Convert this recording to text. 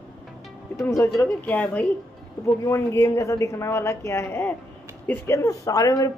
कि तुम सोच रहे हो कि क्या है भाई, तो पोकेमॉन गेम जैसा दिखने वाला क्या है। इसके अंदर सारे मेरे।